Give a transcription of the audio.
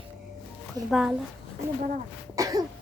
Kurbağalı. Hani bana bak.